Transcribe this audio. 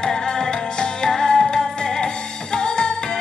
たに幸せ。届け。